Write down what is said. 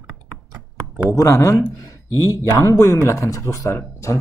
of라는 이 양보의 의미를 나타내는 접속사.